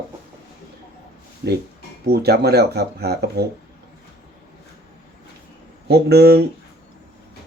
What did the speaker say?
เลขปูจับมาแล้วครับ5กับ6 61